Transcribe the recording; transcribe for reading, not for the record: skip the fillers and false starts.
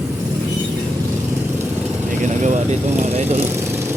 May ginagawa dito, mga ka-idol.